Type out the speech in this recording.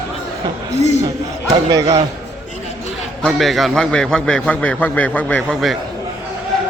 พักเบรกก่อน พักเบรกก่อน พักเบรก พักเบรก พักเบรก พักเบรก พักเบรก พักเบรก